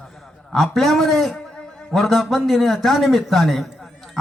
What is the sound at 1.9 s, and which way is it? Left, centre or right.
A man's voice, centre.